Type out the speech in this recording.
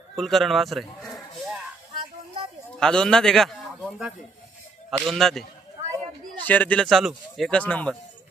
फुलकरण वासर आहे. हा दोन दात आहे का? हा दोन दात आहे. शर्यतीला चालू, एकच नंबर.